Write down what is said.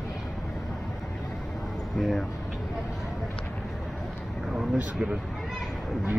Yeah. Oh, at least get a view.